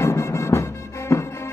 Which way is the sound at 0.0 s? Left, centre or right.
Left.